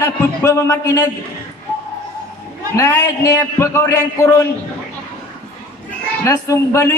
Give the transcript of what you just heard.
A pphamakineg. Na aya dn a pkaoriyan ko ron na so mbaloy